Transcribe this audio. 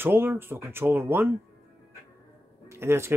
Controller, so controller 1, and then it's going